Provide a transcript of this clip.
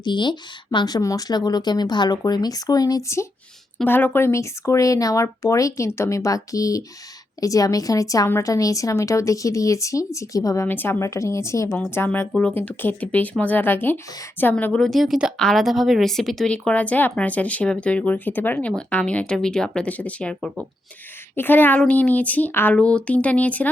দিয়ে মাংসের মশলাগুলোকে আমি ভালো করে মিক্স করে নিচ্ছি। ভালো করে মিক্স করে নেওয়ার পরেই কিন্তু আমি বাকি এই যে আমি এখানে চামড়াটা নিয়েছিলাম, এটাও দেখিয়ে দিয়েছি যে কীভাবে আমি চামড়াটা নিয়েছি এবং চামড়াগুলো কিন্তু খেতে বেশ মজা লাগে। চামড়াগুলো দিয়েও কিন্তু আলাদাভাবে রেসিপি তৈরি করা যায়, আপনারা চাইলে সেভাবে তৈরি করে খেতে পারেন এবং আমিও একটা ভিডিও আপনাদের সাথে শেয়ার করব। এখানে আলু নিয়ে নিয়েছি, আলু 3টা নিয়েছিলাম।